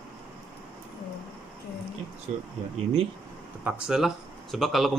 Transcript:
Okay, so yang ini terpaksa lah. Sebab kalau kamu